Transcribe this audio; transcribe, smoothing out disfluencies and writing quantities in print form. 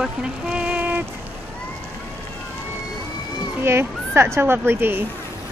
Walking ahead. Yeah, such a lovely day.